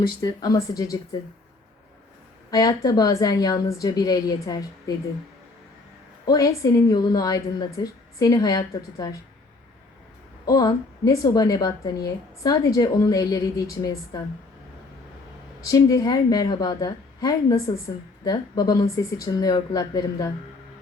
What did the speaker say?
Ama sıcacıktı. "Hayatta bazen yalnızca bir el yeter," dedi. "O el senin yolunu aydınlatır, seni hayatta tutar." O an, ne soba ne battaniye, sadece onun elleriydi içimi ısıtan. Şimdi her merhabada, her nasılsın da babamın sesi çınlıyor kulaklarımda.